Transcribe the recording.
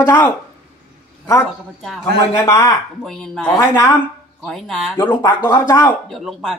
เจ้า ถ้า ข้าพเจ้า ขโมยเงินมา ขโมยเงินมา ขอให้น้ำ ขอให้น้ำ หยดลงปากตัวข้าพเจ้า หยดลงปาก